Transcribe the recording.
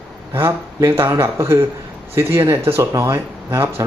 นะครับเรียงตามลำดับก็คือสีเทียนเนี่ยจะสดน้อยนะครับ